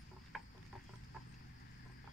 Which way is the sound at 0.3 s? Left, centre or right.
Centre.